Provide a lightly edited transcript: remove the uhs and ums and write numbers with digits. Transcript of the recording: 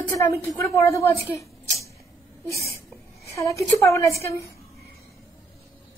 হচ্ছে না, আমি কি করে পড়া দেবো আজকে? ইস, সারা কিছু পারবো না আজকে আমি।